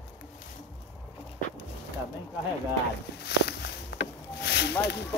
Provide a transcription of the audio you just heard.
Tá bem carregado. E mais importante.